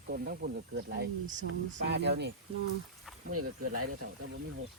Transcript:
ต้นทั้งพุ่นก็เกิดหลาย หนึ่ง สอง ป่าแถวนี้ หน่อ มื้อนี้ก็เกิดหลายเด้อเฒ่า แต่บ่มีหก